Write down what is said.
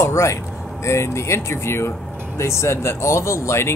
Oh, right. In the interview, they said that all the lighting